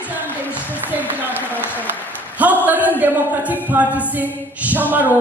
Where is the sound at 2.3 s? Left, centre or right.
Right.